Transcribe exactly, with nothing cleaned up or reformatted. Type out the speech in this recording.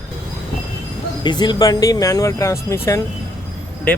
Diesel Bandi, manual transmission.